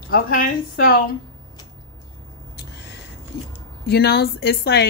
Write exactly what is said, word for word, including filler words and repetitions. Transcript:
Okay, so, you know, it's like,